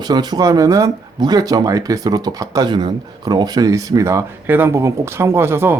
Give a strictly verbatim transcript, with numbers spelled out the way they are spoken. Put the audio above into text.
옵션을 추가하면은 무결점 아이피에스로 또 바꿔주는 그런 옵션이 있습니다. 해당 부분 꼭 참고하셔서.